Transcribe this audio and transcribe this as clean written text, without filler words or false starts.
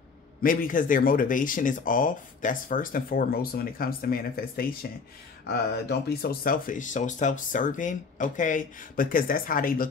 Maybe because their motivation is off. That's first and foremost when it comes to manifestation. Don't be so selfish, so self-serving, okay? Because that's how they look.